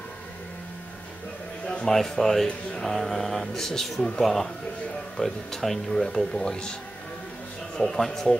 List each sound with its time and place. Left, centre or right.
1.9 s speech: centre
2.4 s speech: centre
2.9 s speech: centre
7.8 s speech: centre